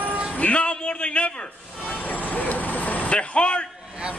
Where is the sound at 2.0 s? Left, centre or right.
Left.